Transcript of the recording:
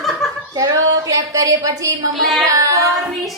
ચલો, ક્લેપ કરીએ પછી મમ્મા.